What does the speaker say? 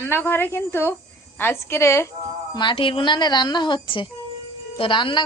রান্নাঘরে কিন্তু আজকের মাটির উনানে রান্না হচ্ছে। তো রান্না।